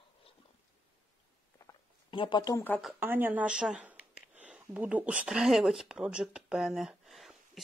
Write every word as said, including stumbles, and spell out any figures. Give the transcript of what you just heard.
А потом, как Аня наша, буду устраивать Project Pan.